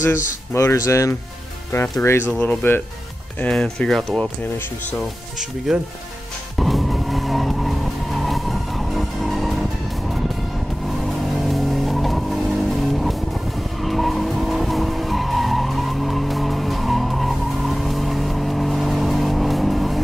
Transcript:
Motor's in. Gonna have to raise a little bit and figure out the oil pan issue, so it should be good.